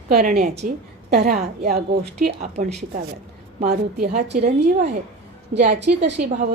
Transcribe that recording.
करण्याची तऱ्हा या गोष्टी आपण शिकाव्यात. मारुती हा चिरंजीव आहे. ज्याची तशी भाव.